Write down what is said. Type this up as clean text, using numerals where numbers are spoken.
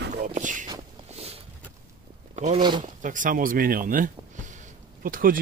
Kopci. Kolor tak samo zmieniony. Podchodzi.